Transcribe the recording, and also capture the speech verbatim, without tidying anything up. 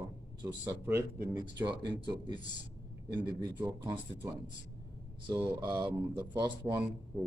To separate the mixture into its individual constituents. So um, the first one we